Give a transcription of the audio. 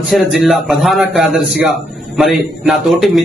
మంచిర్యాల జిల్లా ప్రధాన కార్యదర్శిగా మరి నా తోటి.